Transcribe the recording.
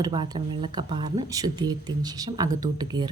ഒരു പാത്രം വെള്ളമൊക്കെ പാർന്ന് ശുദ്ധി വരുത്തിയതിന് ശേഷം അകത്തോട്ട് കയറുക.